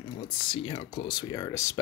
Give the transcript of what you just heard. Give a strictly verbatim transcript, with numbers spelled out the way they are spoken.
Let's see how close we are to spec.